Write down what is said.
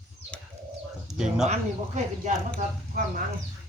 เก่งเนาะ หมันนี่บ่เคยเป็นญาติมาครับความหนัง